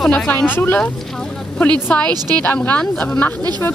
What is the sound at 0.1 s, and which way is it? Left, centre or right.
Speech, left.